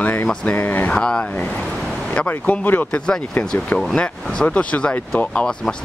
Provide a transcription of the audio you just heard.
ね、いますね。はい。やっぱり昆布漁手伝いに来てるんですよ、今日ね。それと取材と合わせまして。